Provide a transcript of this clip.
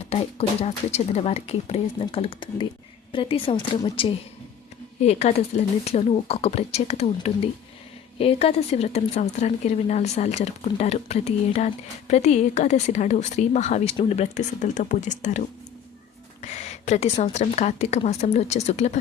కొన్ని రాశులకు చెందిన వారికి ప్రయోజనం కలుగుతుంది. ప్రతి సంవత్సరం వచ్చే ఏకాదశులన్నింటిలోనూ ఒక్కొక్క ప్రత్యేకత ఉంటుంది. ఏకాదశి వ్రతం సంవత్సరానికి 24 సార్లు జరుపుకుంటారు. ప్రతి ఏడాది ప్రతి ఏకాదశి నాడు శ్రీ మహావిష్ణువుని భక్తి శ్రద్ధలతో పూజిస్తారు. ప్రతి సంవత్సరం కార్తీక మాసంలో వచ్చే శుక్లపక్ష